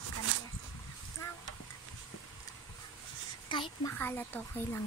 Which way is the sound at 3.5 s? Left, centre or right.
Centre.